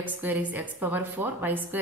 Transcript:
X square is x power 4, y square.